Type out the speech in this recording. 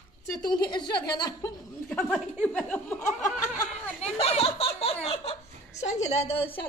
这冬天热天呢，赶快给你买个帽。拴起来都下。